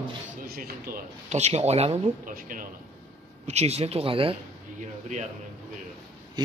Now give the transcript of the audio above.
Bu uchinchisini tug'adi. Toshkent olami bu? Toshkent oladi. Uchinchisini tug'adi. 21,5 million pul beryapti.